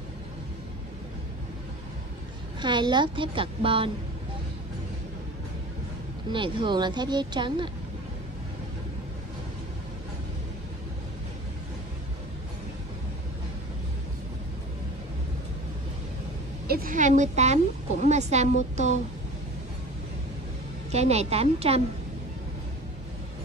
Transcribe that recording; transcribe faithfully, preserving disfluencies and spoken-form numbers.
Hai lớp thép carbon. Này thường là thép giấy trắng á. ích hai mươi tám cũng Masamoto. Cây này tám trăm.